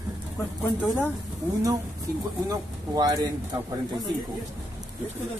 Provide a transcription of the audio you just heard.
¿Cuánto era? 1,40 o 45.